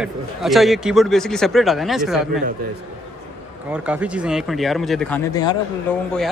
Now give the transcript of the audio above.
अच्छा, ये keyboard basically separate आता है ना इसके साथ में? आता है इसको। और काफ़ी चीज़ें हैं। एक मिनट यार, मुझे दिखाने दें यार आप लोगों को यार।